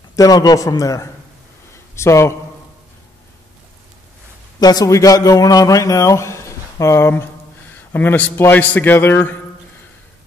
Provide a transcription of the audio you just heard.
Then I'll go from there. So that's what we got going on right now. I'm going to splice together.